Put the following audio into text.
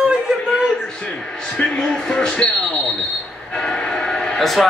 Anderson, spin move, first down. That's why.